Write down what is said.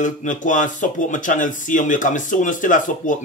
Unu go and support mi channel same way, 'cause mi see unu still a support.